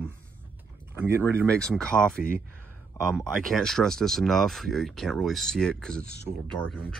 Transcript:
I'm getting ready to make some coffee. I can't stress this enough. You can't really see it because it's a little dark and I'm